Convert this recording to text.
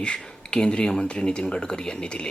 केंद्रीय मंत्री नितीन गडकरी यांनी दिले.